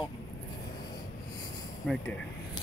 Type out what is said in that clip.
Right there.